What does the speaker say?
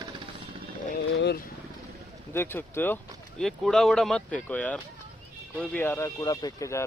और देख सकते हो ये कूड़ा वूड़ा मत फेंको यार, कोई भी आ रहा है कूड़ा फेंक के जा।